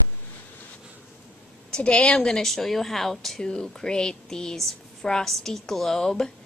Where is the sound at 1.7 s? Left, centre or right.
Centre.